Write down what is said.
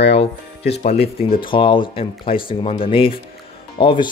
Rail just by lifting the tiles and placing them underneath. Obviously,